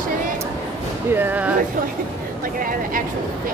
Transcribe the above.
In it. Yeah. Like it had an actual